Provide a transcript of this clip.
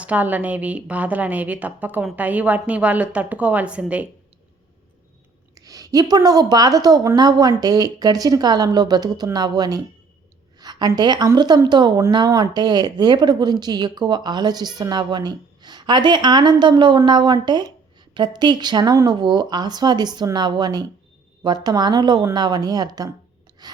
కష్టాలనేవి, బాధలనేవి తప్పక ఉంటాయి. వాటిని వాళ్ళు తట్టుకోవాల్సిందే. ఇప్పుడు నువ్వు బాధతో ఉన్నావు అంటే గడిచిన కాలంలో బ్రతుకుతున్నావు అని, అంటే అమృతంతో ఉన్నావు అంటే రేపటి గురించి ఎక్కువ ఆలోచిస్తున్నావు అని, అదే ఆనందంలో ఉన్నావు అంటే ప్రతి క్షణం నువ్వు ఆస్వాదిస్తున్నావు అని, వర్తమానంలో ఉన్నావని అర్థం.